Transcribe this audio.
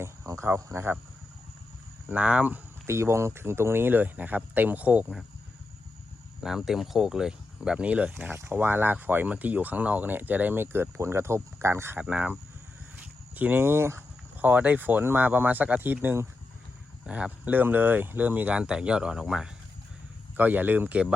ของเขานะครับ น้ำตีวงถึงตรงนี้เลยนะครับ เต็มโคกนะครับ น้ำเต็มโคกเลยแบบนี้เลยนะครับ เพราะว่ารากฝอยมันที่อยู่ข้างนอกเนี่ยจะได้ไม่เกิดผลกระทบการขาดน้ำ ทีนี้พอได้ฝนมาประมาณสักอาทิตย์หนึ่ง นะครับ เริ่มเลย เริ่มมีการแตกยอดอ่อนออกมา ก็อย่าลืมเก็บ